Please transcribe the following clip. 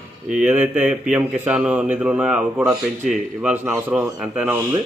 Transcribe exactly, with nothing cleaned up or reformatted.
ఈ ఏదైతే పిఎం కిసాన్ నిధులు ఉన్నాయో అవి కూడా పెంచి ఇవ్వాల్సిన అవసరం ఎంతైనా ఉంది.